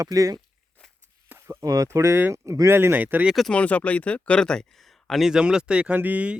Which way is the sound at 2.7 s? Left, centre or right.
Right.